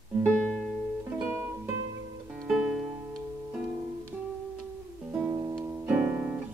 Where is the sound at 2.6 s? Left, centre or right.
Centre.